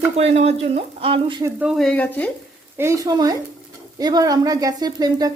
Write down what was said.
করে নেওয়ার জন্য আলু সেদ্ধ হয়ে গেছে। এই সময় এবার আমরা গ্যাসের ফ্লেমটাকে